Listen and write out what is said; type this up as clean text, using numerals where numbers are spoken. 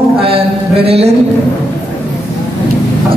And Renelyn.